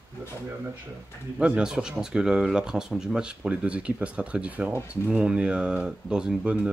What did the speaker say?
Vous attendez un match difficile? Ouais, bien sûr, je pense que l'appréhension du match pour les deux équipes, elle sera très différente. Nous, on est dans une bonne